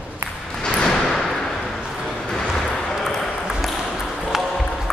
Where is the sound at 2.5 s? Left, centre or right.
Centre.